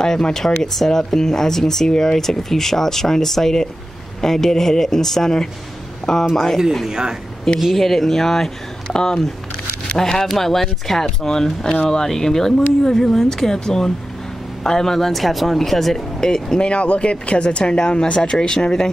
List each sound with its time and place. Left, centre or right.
0.0 s speech: centre
6.9 s speech: centre
7.7 s speech: centre
8.8 s speech: centre
16.6 s speech: left